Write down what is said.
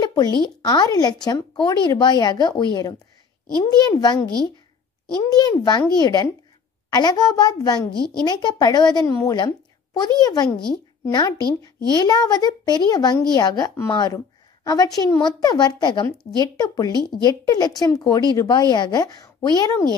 7.6 லட்சம் கோடி ரூபாயாக உயரும். இந்தியன் வங்கியுடன் அலகாபாத் வங்கி இணைக்கப்படுவதன் மூலம் புதிய வங்கி நாட்டின் ஏழாவது பெரிய வங்கியாக மாறும். அவற்றின் மொத்த வர்த்தகம் 8.8 லட்சம் கோடி ரூபாயாக உயரும்.